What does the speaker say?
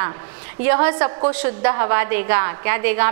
यह सबको शुद्ध हवा देगा। क्या देगा?